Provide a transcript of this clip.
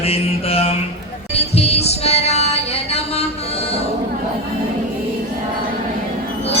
నిధీశ్వరాయ నమః.